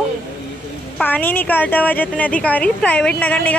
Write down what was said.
पानी निकालता हुआ जतन अधिकारी प्राइवेट नगर निगम।